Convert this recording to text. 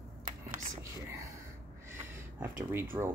Let me see here. I have to re-drill